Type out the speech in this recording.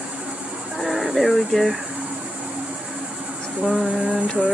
There we go. It's one.